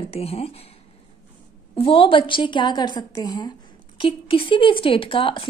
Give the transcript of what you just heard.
करते हैं, वो बच्चे क्या कर सकते हैं कि किसी भी स्टेट का।